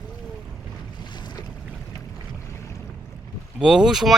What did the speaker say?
বহু সময়।